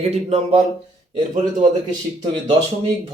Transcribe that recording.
Negative number. এরপরে তোমাদেরকে শিখতে হবে দশমিক।